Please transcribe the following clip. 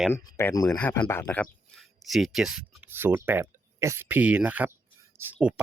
185,000 บาทนะครับ 4708 SP นะครับ อุป